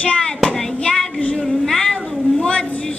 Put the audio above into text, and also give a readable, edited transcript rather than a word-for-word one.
Дівчата, як журналу моді.